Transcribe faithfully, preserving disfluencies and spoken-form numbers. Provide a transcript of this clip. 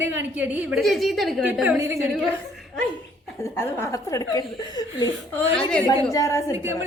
കാണിക്കടി ഇവിടെ. ചേച്ചി, ഇതെടുക്കണം കേട്ടോ. എവിടെയെങ്കിലും കാണിക്കാം. അത് മാത്രം എടുക്കരുത് പ്ലീസ്. ബഞ്ചാറാസ് എടുക്കണം.